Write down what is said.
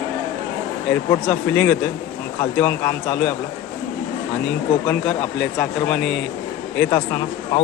एअरपोर्टचा feeling येतोय, पण खालती पण काम चालू आहे आपलं. आणि कोकणकर आपले चाकरमाने येत असताना पाहू.